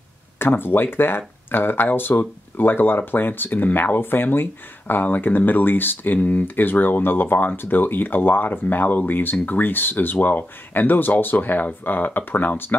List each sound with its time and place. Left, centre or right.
0.4 s speech: left